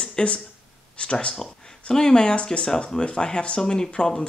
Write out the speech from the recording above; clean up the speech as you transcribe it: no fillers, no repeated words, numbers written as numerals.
Is stressful. So now you may ask yourself, if I have so many problems